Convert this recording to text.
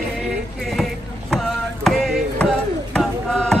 Ke ka.